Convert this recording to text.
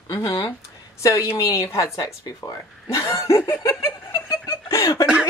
Mm-hmm. So you mean you've had sex before? What do you